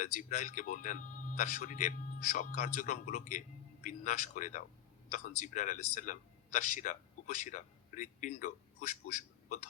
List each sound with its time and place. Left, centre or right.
0.0 s speech: left